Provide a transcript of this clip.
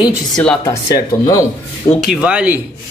Se lá tá certo ou não, o que vale